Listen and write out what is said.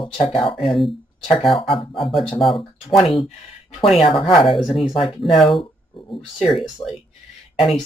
Check out a bunch of 20 avocados. And he's like, no, seriously. And he